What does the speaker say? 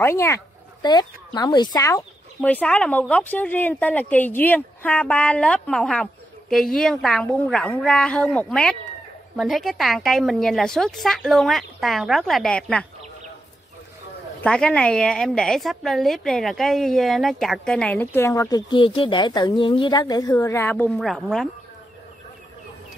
Nha. Tiếp mã 16. 16 là một gốc sứ riêng tên là Kỳ Duyên, hoa ba lớp màu hồng. Kỳ Duyên tàn bung rộng ra hơn 1 mét. Mình thấy cái tàn cây mình nhìn là xuất sắc luôn á, tàn rất là đẹp nè. Tại cái này em để sắp lên clip đây là cái nó chặt cây này nó chen qua cây kia, chứ để tự nhiên dưới đất để thưa ra bung rộng lắm.